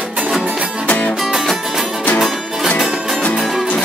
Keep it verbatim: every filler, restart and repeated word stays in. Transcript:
(no speech)